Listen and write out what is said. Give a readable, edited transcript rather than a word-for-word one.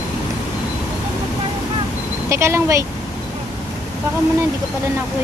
Teka lang, wait. Baka muna, hindi ko pala nakuha.